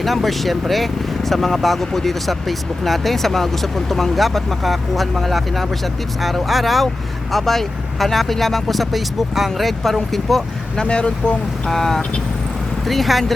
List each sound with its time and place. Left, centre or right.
0.0 s speech: centre
10.8 s speech: left
11.7 s speech: centre